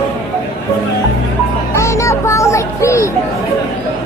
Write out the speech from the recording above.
Anabolic beat.